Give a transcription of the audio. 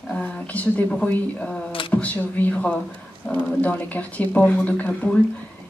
qui se débrouillent pour survivre dans les quartiers pauvres de Kaboul.